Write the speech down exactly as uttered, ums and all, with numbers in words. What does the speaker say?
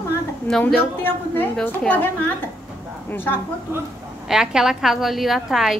Nada. Não deu tempo nem não deu tempo. Socorrer nada. Uhum. Encharcou tudo. É aquela casa ali atrás.